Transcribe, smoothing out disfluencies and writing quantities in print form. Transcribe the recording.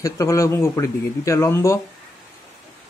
ক্ষেত্রফল অভিমুখ উপরের দিকে, দুইটা লম্ব।